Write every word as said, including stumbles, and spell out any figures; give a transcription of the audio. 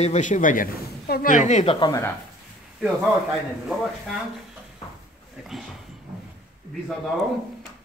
És vegyen. Na, nézd a kamerát. Ő az Altáj nevű lovacskánk, egy kis bizadalom.